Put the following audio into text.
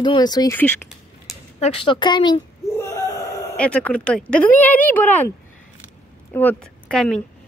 Думаю, свои фишки. Так что камень это крутой. Да ты не ори, баран! Вот камень.